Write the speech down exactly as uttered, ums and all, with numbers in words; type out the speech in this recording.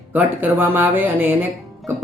Cut કરવામાં આવે અને એને.